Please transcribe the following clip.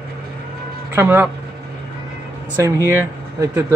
Coming up, same here. They did